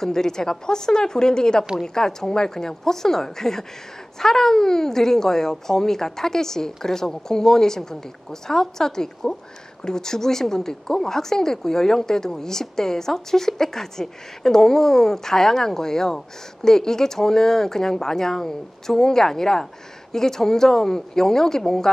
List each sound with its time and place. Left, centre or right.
0.0 s a woman's voice: centre